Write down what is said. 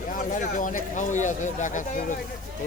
আল্লাহর অনেক খাওয়াই আছে ঢাকা।